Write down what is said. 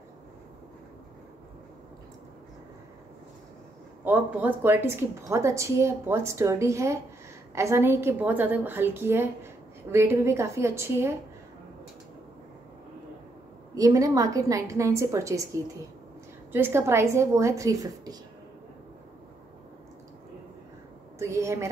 और बहुत क्वालिटी इसकी बहुत अच्छी है, बहुत स्टर्डी है, ऐसा नहीं कि बहुत ज़्यादा हल्की है, वेट में भी काफ़ी अच्छी है। ये मैंने मार्केट 99 से परचेज़ की थी। जो इसका प्राइस है वो है 350। तो ये है मेरा।